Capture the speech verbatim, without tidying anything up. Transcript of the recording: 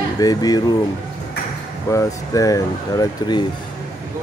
Baby room, bus stand, directories.